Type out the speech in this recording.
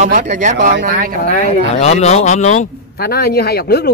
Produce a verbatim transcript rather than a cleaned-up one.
Ôm hết cái giáp con. Rồi ôm luôn, ôm luôn. Phải nói như hai giọt nước luôn.